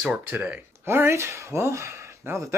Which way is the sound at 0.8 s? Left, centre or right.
Right.